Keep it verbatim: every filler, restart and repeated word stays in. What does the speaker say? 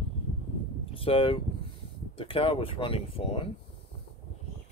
So the car was running fine.